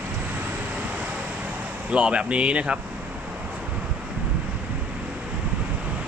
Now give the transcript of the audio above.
หล่อแบบนี้นะครับ